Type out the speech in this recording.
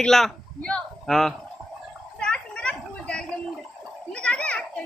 निकला। हाँ। मेरा भूल गया एकदम। मैं ज्यादा।